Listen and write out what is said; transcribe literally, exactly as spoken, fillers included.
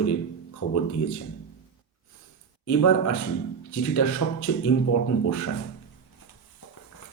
খবর দিয়েছেন। এবার আসি চিঠিটার সবচেয়ে ইম্পর্ট্যান্ট পোর্শনে।